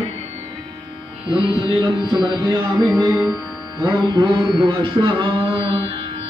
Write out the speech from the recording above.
मन्त्रनीलं समर्पयामि। ॐ भूर्भुवः स्वः।